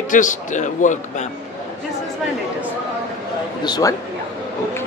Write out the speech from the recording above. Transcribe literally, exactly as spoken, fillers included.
Latest uh, work, ma'am. This is my latest. This one? Yeah. Okay.